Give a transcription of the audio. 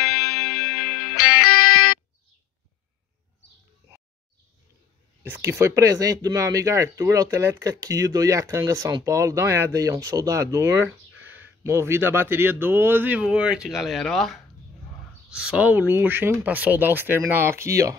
Esse aqui foi presente do meu amigo Arthur, Autoelétrica Kido, Iacanga, São Paulo. Dá uma olhada aí, é um soldador movido a bateria 12 volts, galera, ó. Só o luxo, hein, pra soldar os terminal aqui, ó.